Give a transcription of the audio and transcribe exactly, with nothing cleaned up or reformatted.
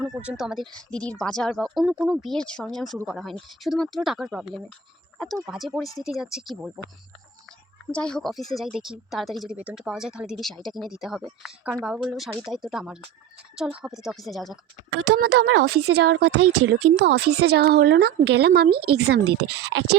এখনও পর্যন্ত আমাদের দিদির বাজার বা অন্য কোনো বিয়ের সরঞ্জাম শুরু করা হয়নি, শুধুমাত্র টাকার প্রবলেমে। এত বাজে পরিস্থিতি যাচ্ছে, কি বলবো। যাই হোক, অফিসে যাই, দেখি তাড়াতাড়ি যদি বেতনটা পাওয়া যায় তাহলে দিদি শাড়িটা কিনে দিতে হবে, কারণ বাবা বললো শাড়ির দায়িত্বটা আমারই। চলো আপাতত অফিসে যাওয়া যাক। প্রথমত আমার অফিসে যাওয়ার কথাই ছিল, কিন্তু অফিসে যাওয়া হলো না, গেলাম আমি এক্সাম দিতে। অ্যাকচুয়ালি।